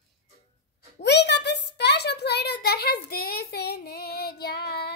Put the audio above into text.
We got the special Play-Doh that has this in it, yeah.